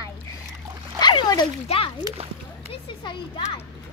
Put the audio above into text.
Everyone knows you dive. This is how you dive.